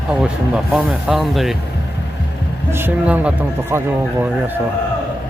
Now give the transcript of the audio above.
하고 있습니다. 밤에 사람들이 침낭 같은 것도 가져오고 이래서.